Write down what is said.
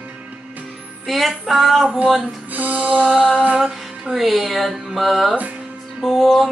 Biết bao buồn thương thuyền mở buông.